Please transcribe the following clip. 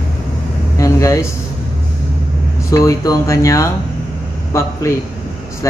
Yan guys. So ito ang kanyang backplate.